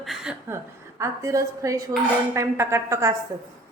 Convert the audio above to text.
आत्ती रोज फ्रेश होऊन दोन टाइम टकाटक असतात.